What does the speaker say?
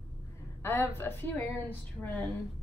I have a few errands to run.